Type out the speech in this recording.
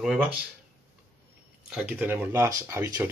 Nuevas. Aquí tenemos las habichuelas.